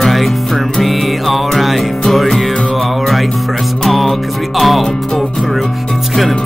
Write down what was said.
Right for me, alright for you, alright for us all, 'cause we all pulled through. It's gonna